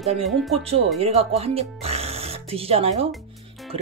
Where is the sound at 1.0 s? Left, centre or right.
Centre.